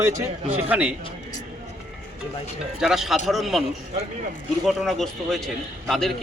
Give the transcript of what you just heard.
হয়েছে সেখানে যারা সাধারণ মানুষ দুর্ঘটনাগ্রস্ত হয়েছেন তাদেরকে।